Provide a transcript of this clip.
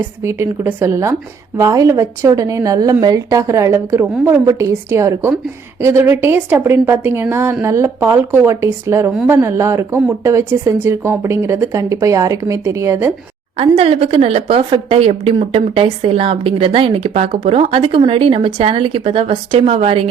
ஸ்வீட்டுன்னு கூட சொல்லலாம். வாயில் வச்ச உடனே நல்லா மெல்ட் ஆகிற அளவுக்கு ரொம்ப ரொம்ப டேஸ்டியாக இருக்கும். இதோட டேஸ்ட் அப்படின்னு பார்த்தீங்கன்னா நல்ல பால்கோவா டேஸ்ட்டில் ரொம்ப நல்லா இருக்கும். முட்டை வச்சு செஞ்சுருக்கோம் அப்படிங்கிறது கண்டிப்பாக யாருக்குமே தெரியாது. அந்த அளவுக்கு நல்ல பர்ஃபெக்டாக எப்படி முட்டை மிட்டாய் செய்யலாம் அப்படிங்கிறத இன்னைக்கு பார்க்க போகிறோம். அதுக்கு முன்னாடி நம்ம சேனலுக்கு இப்போ தான் ஃபஸ்ட் டைமாக வாரீங்க.